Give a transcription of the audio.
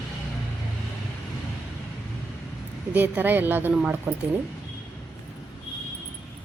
ಇದೇ ಥರ ಎಲ್ಲದನ್ನು ಮಾಡ್ಕೊತೀನಿ.